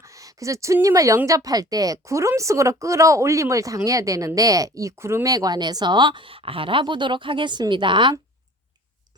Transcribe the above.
그래서 주님을 영접할 때 구름 속으로 끌어올림을 당해야 되는데 이 구름에 관해서 알아보도록 하겠습니다.